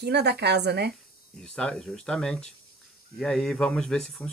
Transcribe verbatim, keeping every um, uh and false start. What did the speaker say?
Quina da casa, né? Isso, justamente. E aí vamos ver se funciona.